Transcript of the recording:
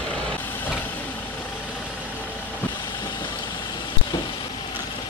(no speech)